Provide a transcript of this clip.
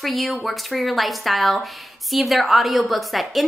For you, works for your lifestyle. See if there are audiobooks that